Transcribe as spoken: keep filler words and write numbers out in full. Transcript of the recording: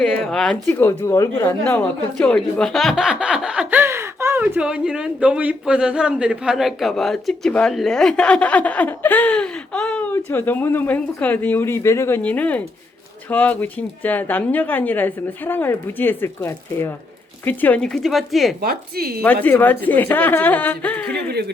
아, 안 찍어. 누 얼굴 안 나와. 걱정하지 마. 아우, 저 언니는 너무 이뻐서 사람들이 반할까봐 찍지 말래. 아우, 저 너무너무 행복하거든요. 우리 매력 언니는 저하고 진짜 남녀가 아니라 했으면 사랑을 무지했을 것 같아요. 그치 언니? 그치 맞지? 맞지. 맞지, 맞지. 맞지, 맞지, 맞지, 맞지. 그래, 그래, 그래.